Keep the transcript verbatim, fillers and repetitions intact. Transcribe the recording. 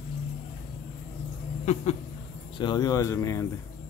Se jodió eso, mi gente.